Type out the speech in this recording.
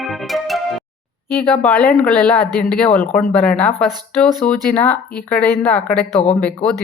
ಈಗ ಬಾಳೆಹಣ್ಣುಗಳೆಲ್ಲ ಆ ದಿಂಡಿಗೆ ಹೊಲ್ಕೊಂಡು ಬರೋಣ. ಫಸ್ಟು ಸೂಜಿನ ಈ ಕಡೆಯಿಂದ ಆ ಕಡೆಗೆ ತೊಗೊಬೇಕು.